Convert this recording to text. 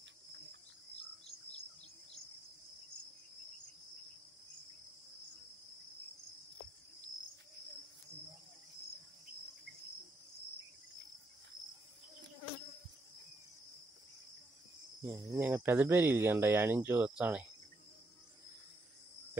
పెద్ద బేరీలు కండ యాడించో వచ్చాయి.